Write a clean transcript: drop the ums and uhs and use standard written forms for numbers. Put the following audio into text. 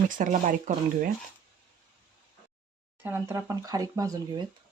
मिक्सरला बारीक करून घेऊयात. त्यानंतर आपण खारीक भाजून घेऊयात.